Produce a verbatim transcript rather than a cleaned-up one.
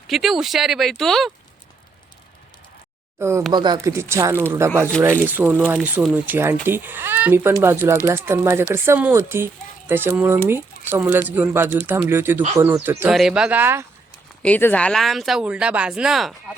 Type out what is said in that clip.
किती हुशार आहे बाई तू. तर बघा किती छान हुरडा बाजू राहिली सोनू आणि सोनूची आंटी. मी पण बाजू लागला असताना माझ्याकडे समू होती, त्याच्यामुळं मी समूलाच घेऊन बाजूला थांबली होती, दुकान होतं तर. अरे बघा, इथं झाला आमचा उलटा भाजणं.